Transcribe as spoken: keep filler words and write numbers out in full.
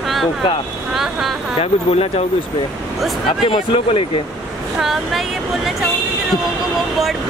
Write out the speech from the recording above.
Coca. हाँ हाँ हाँ। क्या कुछ बोलना चाहोगे उस पर? उस पर आपके मसलों को लेके? हाँ, मैं ये बोलना चाहूँगी कि लोगों को वो वर्ड।